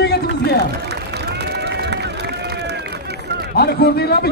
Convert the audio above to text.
Yigitimizga ham. Mana ko'rdinglarmi?